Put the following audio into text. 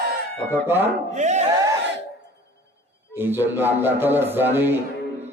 কতক্ষণ? এই জন্য আল্লাহ তাআলা জানে।